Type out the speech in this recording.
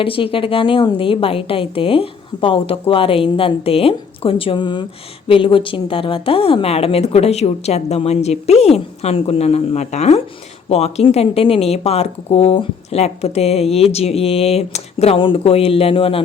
చీకటిగానే ఉంది బయట అయితే. పావు తక్కువ 6 అయింది అంతే. కొంచెం వెలుగు వచ్చిన తర్వాత మేడ మీద కూడా షూట్ చేద్దామని చెప్పి అనుకున్నాను అనమాట. వాకింగ్ కంటే నేను ఏ పార్కుకో లేకపోతే ఏ గ్రౌండ్కో వెళ్ళాను అని.